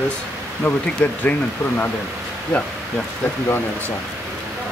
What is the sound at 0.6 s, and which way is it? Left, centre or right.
Speech, centre.